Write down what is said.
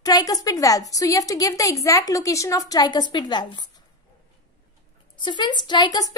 Tricuspid valve. So you have to give the exact location of tricuspid valve. So friends, tricuspid